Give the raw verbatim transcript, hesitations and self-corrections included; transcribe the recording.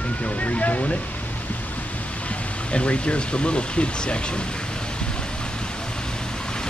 I think they were redoing it. And right there's the little kids section.